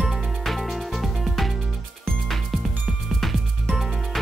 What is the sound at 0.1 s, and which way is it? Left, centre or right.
Music, centre.